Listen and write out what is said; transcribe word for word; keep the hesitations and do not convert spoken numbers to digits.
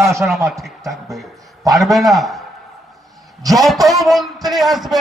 শাসন আমার ঠিক থাকবে। পারবে না। যত মন্ত্রী আসবে।